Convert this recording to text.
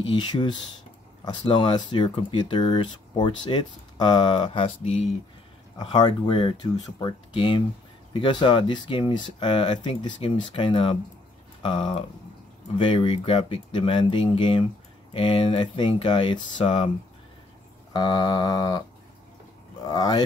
Issues as long as your computer supports it, has the hardware to support the game. Because this game is, I think this game is kind of very graphic demanding game, and I think it's I